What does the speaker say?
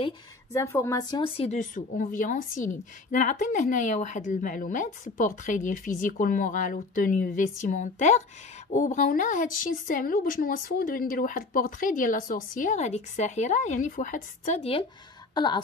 Les informations ci-dessous, environ 6 lignes. إذا عطينا هنايا واحد المعلومات، البورتري ديال physique وال moral وال tenue vestimentaire، وبغاونا هادشي نستعملو باش نوصفو، نديرو واحد البورتري ديال la sorcière، هذيك الساحرة، يعني في واحد 6 ديال.